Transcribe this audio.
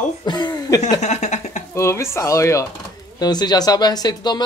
Ovo e sal aí, ó. Então você já sabe a receita do omelete.